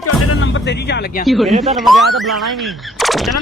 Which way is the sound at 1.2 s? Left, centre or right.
Centre.